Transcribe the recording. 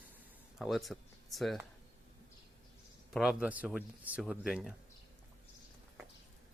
Але це правда сьогодення.